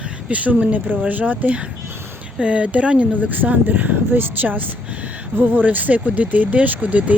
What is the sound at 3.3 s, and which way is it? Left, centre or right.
Speech, right.